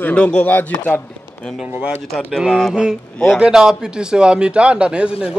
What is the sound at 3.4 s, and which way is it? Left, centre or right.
A man's voice, centre.